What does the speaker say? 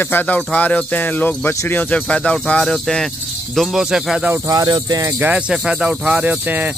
फ़ायदा उठा रहे होते हैं, लोग बछड़ियों से फ़ायदा उठा रहे होते हैं, दुम्बों से फ़ायदा उठा रहे होते हैं, गाय से फ़ायदा उठा रहे होते हैं।